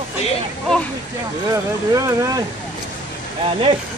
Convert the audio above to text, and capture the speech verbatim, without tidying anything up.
Du är över, du är över. Härligt!